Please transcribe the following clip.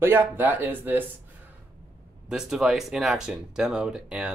But yeah, that is this device in action, demoed and